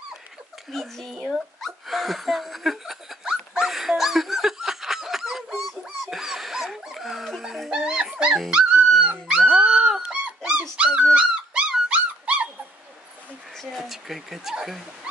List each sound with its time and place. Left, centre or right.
0.7 s a child's voice: centre
1.3 s laughter: centre
7.7 s dog: centre
13.6 s a sound: centre